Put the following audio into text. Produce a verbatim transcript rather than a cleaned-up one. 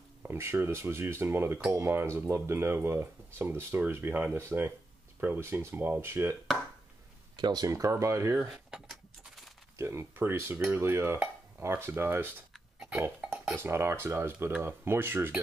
I'm sure this was used in one of the coal mines. I'd love to know uh, some of the stories behind this thing. It's probably seen some wild shit. Calcium carbide here. Getting pretty severely uh, oxidized. Well, I guess not oxidized, but uh, moisture is getting